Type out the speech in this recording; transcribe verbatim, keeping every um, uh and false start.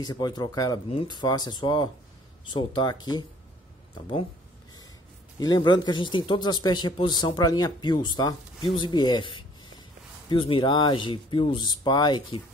Você pode trocar ela muito fácil, é só soltar aqui, tá bom? E lembrando que a gente tem todas as peças de reposição para a linha Pills, tá? Pills e B F, Pills Mirage, Pills Spike.